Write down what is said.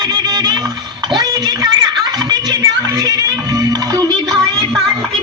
রে রে রে, ওই যে কারা আসতেছে ডাকছে রে, তুমি ভয়ে পালকি।